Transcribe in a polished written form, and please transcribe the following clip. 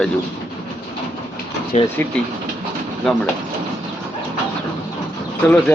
બાજુ છે સિટી, ગામડે. ચલો.